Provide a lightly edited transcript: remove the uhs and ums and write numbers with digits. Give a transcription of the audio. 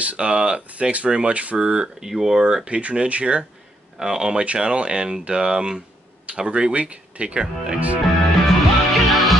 Thanks very much for your patronage here on my channel, and have a great week. Take care. Thanks.